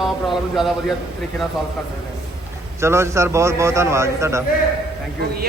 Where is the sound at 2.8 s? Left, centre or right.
Centre.